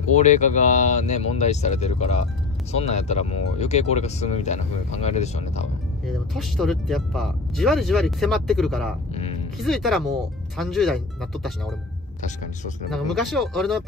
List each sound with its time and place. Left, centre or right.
0.1 s speech: centre
6.0 s speech: centre
9.1 s music: centre
9.6 s speech: centre
12.9 s speech: centre